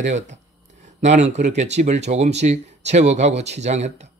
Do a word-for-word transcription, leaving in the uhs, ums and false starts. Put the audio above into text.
되었다. 나는 그렇게 집을 조금씩 채워가고 치장했다.